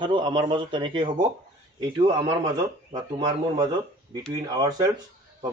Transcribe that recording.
আমাৰ মাজত তেনেকেই হ'ব। এইটো আমাৰ মাজত বা তোমাৰ মোৰ মাজত, between hour self.